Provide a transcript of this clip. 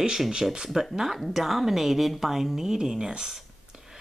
Relationships, but not dominated by neediness.